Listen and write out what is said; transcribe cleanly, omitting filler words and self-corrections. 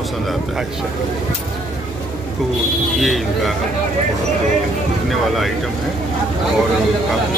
पसंद आता है। अच्छा, तो ये इनका बहुत बिकने वाला आइटम है और काफ़ी।